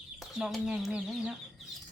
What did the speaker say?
ดอกใหญ่ๆแม่นแล้วนี่เนาะ